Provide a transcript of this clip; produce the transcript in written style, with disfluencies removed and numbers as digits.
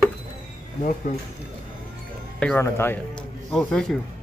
No, thanks. You're on a diet. Oh, thank you.